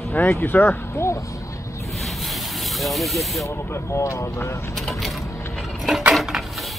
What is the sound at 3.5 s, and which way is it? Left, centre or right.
Speech, left.